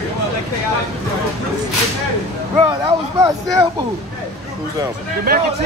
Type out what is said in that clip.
Bro, that was my sample. Who's sample? The mac and cheese.